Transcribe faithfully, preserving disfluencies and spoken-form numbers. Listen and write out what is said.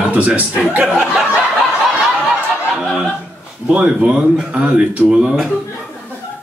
Az es té ká. Baj van, állítólag.